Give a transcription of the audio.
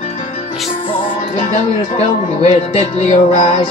When down in the company where deadly your eyes.